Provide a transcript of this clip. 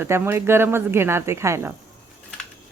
त्यामुळे गरमच घेणार ते खायला.